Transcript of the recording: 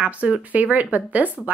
Absolute favorite, but this